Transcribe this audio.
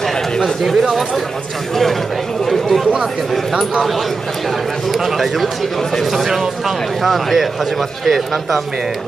まずレベル合わせてまずちゃんと。どうなってんの？何ターン？大丈夫？そちらのターン。ターンで始まって何ターン目？